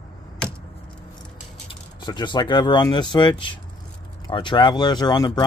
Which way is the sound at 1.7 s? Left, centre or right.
Centre.